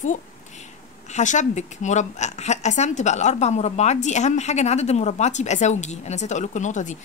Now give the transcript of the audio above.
فوق. هشبك قسمت بقى الأربع مربعات دي. اهم حاجة ان عدد المربعات يبقى زوجي، أنا نسيت أقول لكم النقطة دي.